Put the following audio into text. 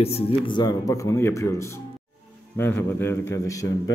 Ücretsiz yıldızname bakımını yapıyoruz. Merhaba değerli kardeşlerim.